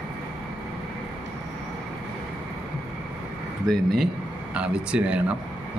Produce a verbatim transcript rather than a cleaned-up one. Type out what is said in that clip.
ഇത് ഇനി അവിച്ച് വേണം.